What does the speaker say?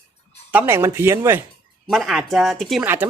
ตำแหน่งมันเพี้ยนเว้ย มันอาจจะจริงๆมันอาจจะ